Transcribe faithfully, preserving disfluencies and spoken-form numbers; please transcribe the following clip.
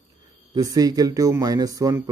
This equal to minus one.